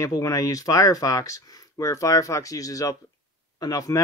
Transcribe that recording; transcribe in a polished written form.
When I use Firefox, where Firefox uses up enough memory.